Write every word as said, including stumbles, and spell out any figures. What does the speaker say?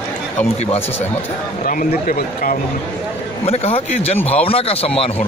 हम उनकी बात से सहमत हैं। राम मंदिर पे कहा उन्होंने? मैंने कहा कि जन भावना का सम्मान होना।